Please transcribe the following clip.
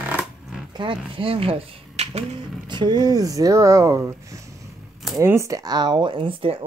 God damn it. 2-0. Instant owl, instant.